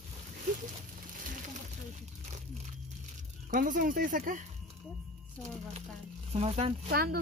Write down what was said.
¿Cuándo son ustedes acá? Somos bastante. Son bastante. ¿Cuándo?